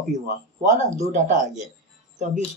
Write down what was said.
हुआ ना, दो डाटा आ गया। तो अभी।